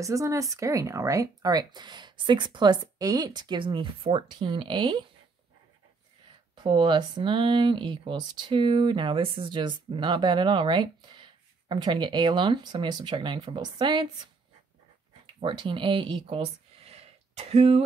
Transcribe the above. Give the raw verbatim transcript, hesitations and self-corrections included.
This isn't as scary now, right? All right, six plus eight gives me fourteen A. Plus nine equals two. Now this is just not bad at all, right? I'm trying to get A alone, so I'm gonna subtract nine from both sides. fourteen A equals two.